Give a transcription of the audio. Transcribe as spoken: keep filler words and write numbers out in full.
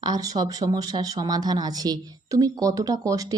আর সব সমস্যার সমাধান আছে। তুমি কতটা কষ্টে।